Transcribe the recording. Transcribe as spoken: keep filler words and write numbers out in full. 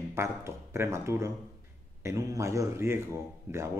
En partos prematuros, en un mayor riesgo de aborto.